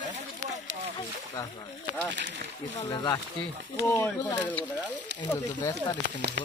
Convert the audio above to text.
স্কুলে যাচ্ছি, তো ব্যস্ত।